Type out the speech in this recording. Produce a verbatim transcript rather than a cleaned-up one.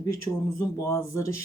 Birçoğunuzun boğazları